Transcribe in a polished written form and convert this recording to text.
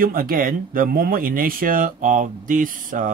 Again, the moment inertia of this